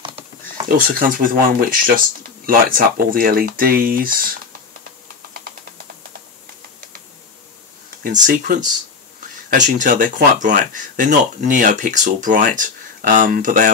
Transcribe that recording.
It also comes with one which just lights up all the LEDs in sequence. As you can tell, they're quite bright. They're not NeoPixel bright, but they are